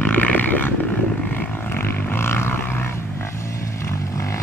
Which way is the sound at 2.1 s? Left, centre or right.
Left.